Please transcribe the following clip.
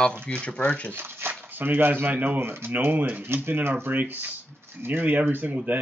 Off a future purchase. Some of you guys might know him, Nolan. He's been in our breaks nearly every single day.